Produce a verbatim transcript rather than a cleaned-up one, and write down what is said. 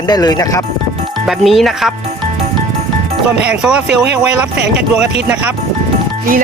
ได้เลยนะครับ แบบนี้นะครับ ส่วนแผงโซลาร์เซลล์ให้ไว้รับแสงจากดวงอาทิตย์นะครับ นี่